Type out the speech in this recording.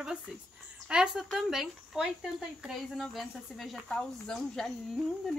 Vocês. Essa também, R$ 83,90, esse vegetalzão já lindo,